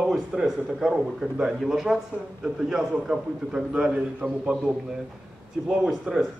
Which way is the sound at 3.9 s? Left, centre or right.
Centre.